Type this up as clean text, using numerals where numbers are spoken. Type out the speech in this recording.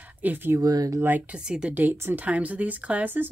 If you would like to see the dates and times of these classes,